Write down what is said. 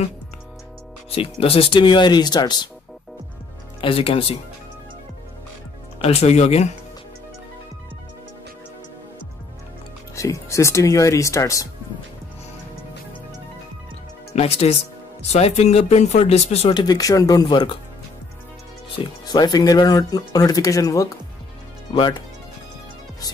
See, the system UI restarts, as you can see. I'll show you again. See, system UI restarts. Next is swipe fingerprint for dismiss notification don't work. See, swipe fingerprint notification work, but see,